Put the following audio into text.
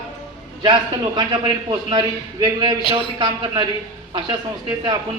जास्त लोकांच्यापर्यंत पोहोचणारी, वेगवेगळ्या विषयावरती काम करणारी अशा संस्थेचे आपण.